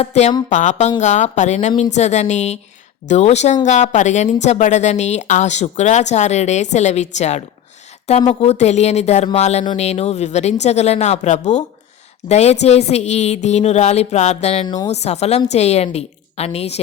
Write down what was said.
అసత్యం పాపంగా పరిణమించదని, దోషంగా పరిగణించబడదని ఆ శుక్రాచార్యుడే సెలవిచ్చాడు. తమకు తెలియని ధర్మాలను నేను వివరించగలనా ప్రభు? దయచేసి ఈ దీనురాలి ప్రార్థనను సఫలం చేయండి అని.